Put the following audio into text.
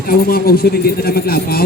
Ang mga kausyon, hindi na maglapaw.